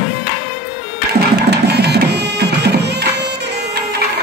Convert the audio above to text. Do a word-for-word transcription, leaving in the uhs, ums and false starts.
(no speech)